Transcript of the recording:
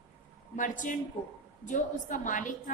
Merchant को, जो उसका मालिक था।